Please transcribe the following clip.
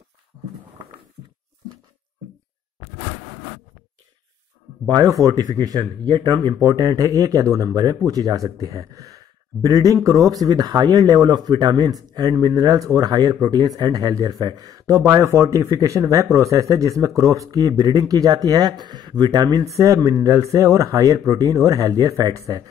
Biofortification, ये term important है, 1 या 2 नंबर में पूछी जा सकती है। Breeding crops with higher level of vitamins and minerals और higher proteins and healthier fat. तो बायोफोर्टिफिकेशन वह प्रोसेस है जिसमें क्रॉप्स की ब्रीडिंग की जाती है विटामिन से, मिनरल से और हायर प्रोटीन और हेल्दियर फैट से।